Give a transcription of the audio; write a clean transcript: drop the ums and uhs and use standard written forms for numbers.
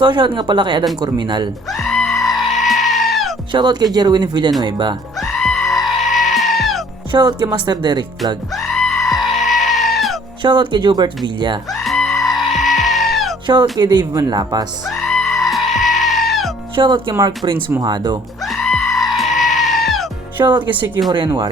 So shoutout nga pala kay Adan Corminal. Shoutout kay Jerwin Villanueva. Shoutout kay Master Derek Vlog. Shoutout kay Jobert Villa. Shoutout kay Dave Manlapaz. Shoutout kay Mark Prince Mojado. Shoutout kay Siki Horian.